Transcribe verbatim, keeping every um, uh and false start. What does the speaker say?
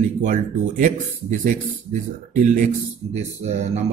Equal to x, this x, this till x, this uh, number.